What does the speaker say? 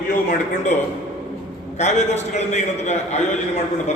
ಉಪಯೋಗ ಮಾಡಿಕೊಂಡು ಕಾವ್ಯಗೋಷ್ಠಿಗಳನ್ನ ಏನಂದ್ರೆ ಆಯೋಜನೆ ಮಾಡಿಕೊಂಡು.